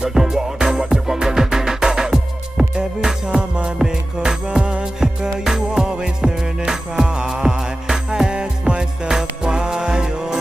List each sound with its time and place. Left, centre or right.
0.0 s music: centre